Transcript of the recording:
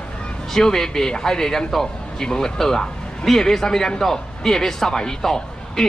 小卖卖海蛎黏肚，一门就倒啊！你会买啥物黏肚？你会买虱目鱼肚？因为。